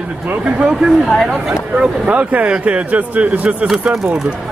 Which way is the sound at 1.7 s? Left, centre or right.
Centre.